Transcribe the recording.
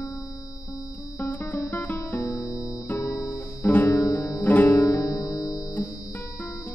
(no speech)